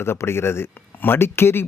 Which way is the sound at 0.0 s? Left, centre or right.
Left.